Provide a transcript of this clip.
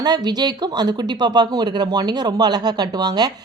ஆனால் விஜய்க்கும் அந்த குட்டி பாப்பாவுக்கும் இருக்கிற பாண்டிங்கை ரொம்ப அழகாக காட்டுவாங்க.